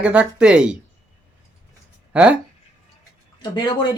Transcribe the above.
আগে থাকতেই। হ্যাঁ, তো বেরোবো।